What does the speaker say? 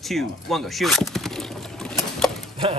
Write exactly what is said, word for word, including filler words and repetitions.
Two, one, go shoot.